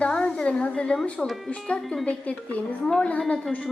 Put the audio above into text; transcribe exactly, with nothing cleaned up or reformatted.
Daha önceden hazırlamış olup üç dört gün beklettiğimiz mor lahana turşumuzun